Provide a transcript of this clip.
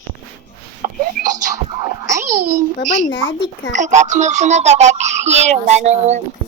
Ay, Baba nerede kaldı? Kapatmasına da bak. Yerim ben onu.